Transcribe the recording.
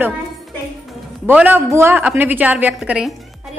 बोलो बुआ, अपने विचार व्यक्त करें।